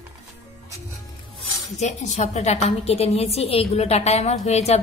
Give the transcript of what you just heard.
যে সবটা ডাটা আমি কেটে নিয়েছি, এইগুলো ডাটায় আমার হয়ে যাবে।